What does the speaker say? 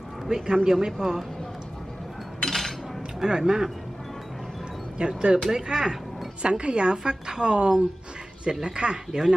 วิคำเดียวไม่พอ อร่อยมาก อยากเสิร์ฟเลยค่ะ สังขยาฟักทอง เสร็จแล้วค่ะ เดี๋ยวน